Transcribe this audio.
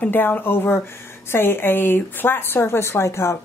And down over, say, a flat surface like a